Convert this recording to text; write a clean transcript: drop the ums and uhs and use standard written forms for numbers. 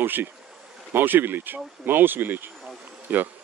Maushi village. Mouse village. Yeah.